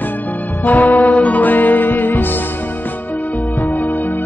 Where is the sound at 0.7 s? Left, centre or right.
Left.